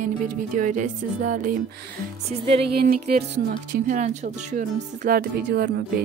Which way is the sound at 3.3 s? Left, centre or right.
Right.